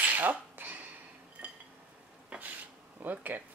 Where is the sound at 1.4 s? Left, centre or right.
Right.